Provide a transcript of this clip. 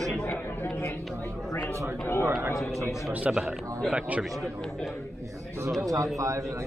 Step ahead. Effect tribute. So the top five, and I